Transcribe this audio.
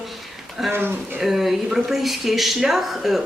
Європейський шлях.